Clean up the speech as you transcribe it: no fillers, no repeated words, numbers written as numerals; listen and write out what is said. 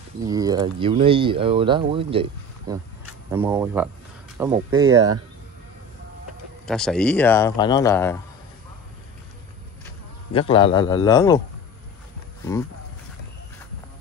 Gì Diệu Ni đó quý anh chị. Nam mô Phật. Có một cái ca sĩ phải nói là rất là lớn luôn. Ừ.